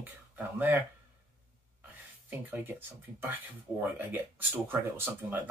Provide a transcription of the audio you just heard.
Down there. I think I get something back, or I get store credit or something like